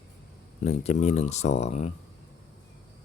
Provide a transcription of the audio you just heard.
1จะมี 12